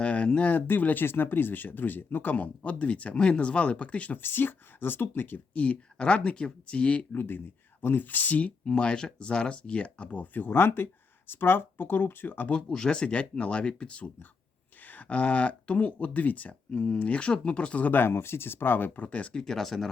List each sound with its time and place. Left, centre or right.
0.0 s speech: left
4.1 s speech: left
5.5 s speech: left
7.1 s speech: left
8.6 s speech: centre
10.3 s speech: left
12.6 s speech: centre
17.9 s speech: left
18.9 s speech: left
19.3 s speech: centre